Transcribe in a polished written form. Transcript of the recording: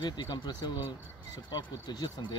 Vit i kam përcjellur së paku të gjitha ndeshjet.